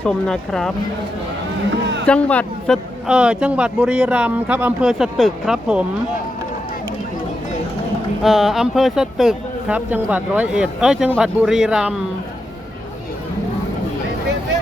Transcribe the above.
ชมนะครับ จังหวัดบุรีรัมย์ครับอำเภอสตึกครับผม อำเภอสตึกครับ จังหวัดร้อยเอ็ดเอ้ยจังหวัดบุรีรัมย์